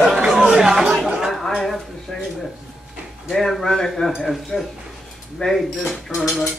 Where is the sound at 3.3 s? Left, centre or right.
Centre.